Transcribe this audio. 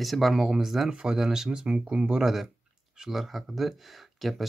Qaysi barmog'imizdan foydalanishimiz mumkin bo'ladi? Shular haqida gaplashamiz.